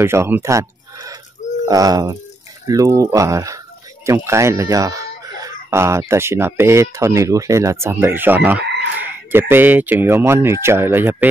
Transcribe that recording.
Rồi không than lu trong cái là do tại vì nó bé thon này lu lên là xong đợi rồi nó chỉ bé chừng có món người trời là do bé.